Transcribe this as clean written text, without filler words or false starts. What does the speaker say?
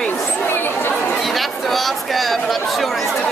You'd have to ask her, but I'm sure it's to